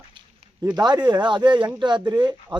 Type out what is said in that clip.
ఈ దారి అదే వెంకటాద్రి.